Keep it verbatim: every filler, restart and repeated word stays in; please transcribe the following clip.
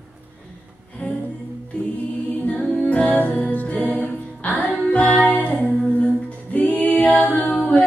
Had it been another day, I might have looked the other way.